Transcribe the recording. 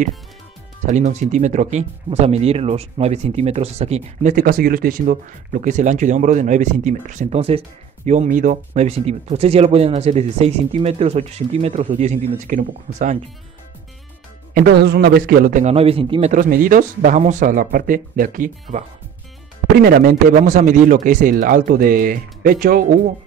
Saliendo un centímetro aquí, vamos a medir los 9 centímetros hasta aquí. En este caso yo le estoy haciendo lo que es el ancho de hombro de 9 centímetros. Entonces yo mido 9 centímetros. Ustedes ya lo pueden hacer desde 6 centímetros, 8 centímetros o 10 centímetros si quieren un poco más ancho. Entonces una vez que ya lo tenga 9 centímetros medidos, bajamos a la parte de aquí abajo. Primeramente vamos a medir lo que es el alto de pecho u